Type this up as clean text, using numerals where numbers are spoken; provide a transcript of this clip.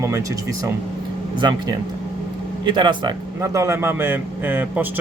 Momencie drzwi są zamknięte. I teraz tak, na dole mamy.